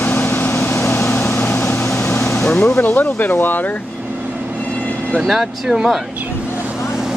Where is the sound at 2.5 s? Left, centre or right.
Left.